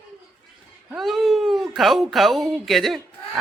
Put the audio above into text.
ખાવું ખાવું કે છે.